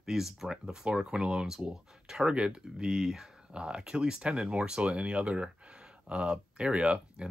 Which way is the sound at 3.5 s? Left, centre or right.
Right.